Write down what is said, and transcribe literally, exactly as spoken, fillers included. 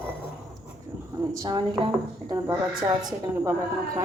আমি চা নিলাম, এটা বাবার চা আছে, এখানে বাবা এখনও খায়।